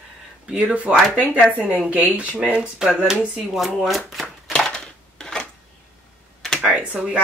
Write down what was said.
Beautiful. I think that's an engagement, but let me see one more. All right, so we got